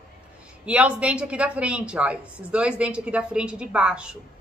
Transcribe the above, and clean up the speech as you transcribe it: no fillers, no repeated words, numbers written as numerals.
E é os dentes aqui da frente, ó. Esses dois dentes aqui da frente de baixo.